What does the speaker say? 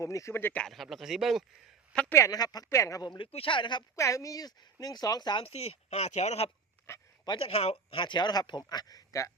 ผมนี่คือบรรยากาศนะครับแล้วก็สีเบิ้ง ผักแป้นนะครับผักแป้นครับผมหรือกุ้ยช่ายนะครับกุ้ยช่ายมีอยู่หนึ่งสองสามสี่ห้าแถวนะครับอ่ะไปจากหาแถวนะครับ ผมอ่ะก็